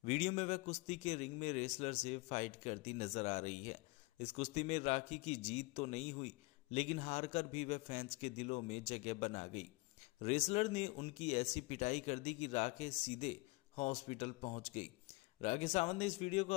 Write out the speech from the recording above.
Video में वह कुश्ती के रिंग में रेसलर से फाइट करती नजर आ रही है। इस कुश्ती में राखी की जीत तो नहीं हुई, लेकिन हारकर भी वह फैंस के दिलों में जगह बना गई। रेसलर ने उनकी ऐसी पिटाई कर दी कि राखी सीधे हॉस्पिटल पहुंच गई। राखी सावंत ने इस वीडियो को